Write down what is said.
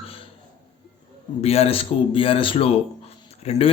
బీఆర్ఎస్లో 2000.